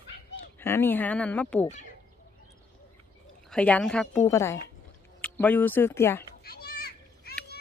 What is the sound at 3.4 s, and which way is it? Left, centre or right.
Speech, centre.